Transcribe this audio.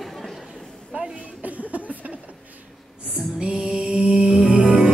Pas lui. Sunny.